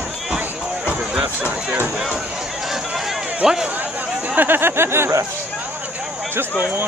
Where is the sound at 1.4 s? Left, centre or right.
Right.